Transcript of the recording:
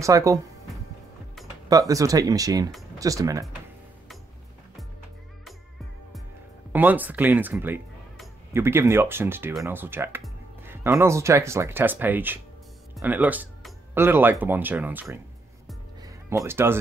Cycle, but this will take your machine just a minute. And once the clean is complete, you'll be given the option to do a nozzle check. Now a nozzle check is like a test page, and it looks a little like the one shown on screen. And what this does